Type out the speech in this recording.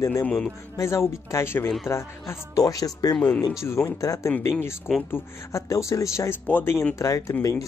Né, mano? Mas a Ubi Caixa vai entrar, as tochas permanentes vão entrar também em desconto, até os celestiais podem entrar também em